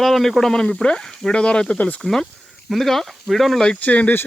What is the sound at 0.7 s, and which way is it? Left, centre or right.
Speech, centre.